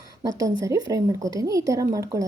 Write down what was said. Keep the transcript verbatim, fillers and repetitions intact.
ಮತ್ತೊಂದು ಸರಿ ಫ್ರೈ ಮಾಡ್ಕೋತೀನಿ. ಈ ಥರ ಮಾಡ್ಕೊಳ್ಳೋ.